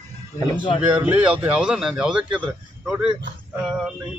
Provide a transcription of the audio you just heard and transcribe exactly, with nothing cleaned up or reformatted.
C B I ಇರಲಿ, ಯಾವ್ದು ಯಾವುದೇ ನಾನು ಯಾವುದಕ್ಕೆ ಇದ್ರೆ ನೋಡ್ರಿ. ಆ,